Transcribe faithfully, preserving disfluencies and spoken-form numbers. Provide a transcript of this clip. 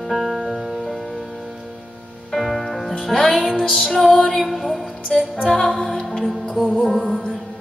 Når regnet slår imot det der du går.